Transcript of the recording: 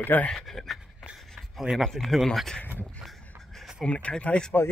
We go. Probably end up in doing like 4-minute K pace by the